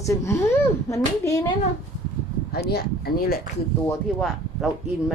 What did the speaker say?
สึกมันไม่ดีแน่นอน อันนี้แหละคือตัวที่ว่าเราอิน